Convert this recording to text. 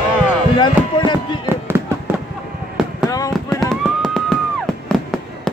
Il a mon penalty.